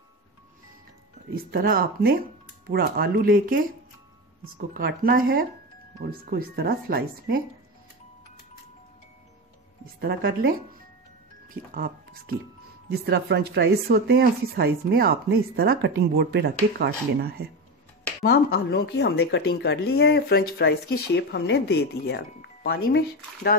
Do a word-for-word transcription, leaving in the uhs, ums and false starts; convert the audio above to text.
इस तरह आपने पूरा आलू लेके इसको काटना है और इसको इस तरह स्लाइस में इस तरह कर लें। फिर आप उसकी जिस तरह फ्रेंच फ्राइज होते हैं उसी साइज़ में आपने इस तरह कटिंग बोर्ड पे रख के काट लेना है। तमाम आलूओं की हमने कटिंग कर ली है, फ्रेंच फ्राइज की शेप हमने दे दी है। पानी में डाल।